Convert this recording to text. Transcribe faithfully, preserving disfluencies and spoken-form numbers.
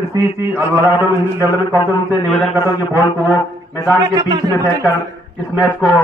सी सी और Ladakh autonomous hill development council उनसे निवेदन करता हूँ कि बॉल को वो मैदान के बीच में फेंक कर इस मैच को।